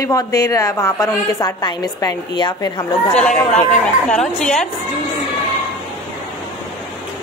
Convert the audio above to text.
बहुत देर वहाँ पर उनके साथ टाइम स्पेंड किया, फिर हम लोग घर आ गए थे। करो चीयर्स।